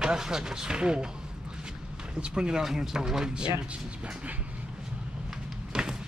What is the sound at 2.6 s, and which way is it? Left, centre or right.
Speech, centre.